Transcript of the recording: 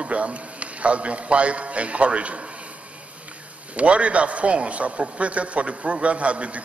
Program has been quite encouraging. Worried that funds appropriated for the program have been